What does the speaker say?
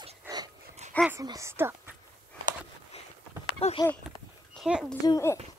That's messed up. Okay, can't zoom in.